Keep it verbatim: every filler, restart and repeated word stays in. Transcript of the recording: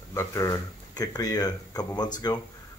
Doctor Kekri a couple months ago.